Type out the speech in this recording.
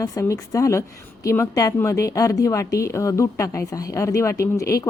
असं मिक्स झालं की मग त्यातमध्ये अर्धी वाटी दूध टाकायचं आहे. अर्धी वाटी म्हणजे एक.